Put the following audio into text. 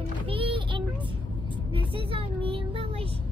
And this is our me and.